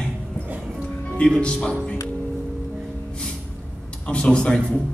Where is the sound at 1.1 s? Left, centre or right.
Centre.